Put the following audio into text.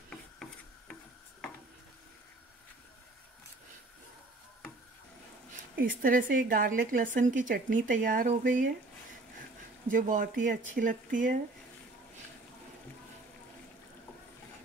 इस तरह से गार्लिक लहसुन की चटनी तैयार हो गई है, जो बहुत ही अच्छी लगती है।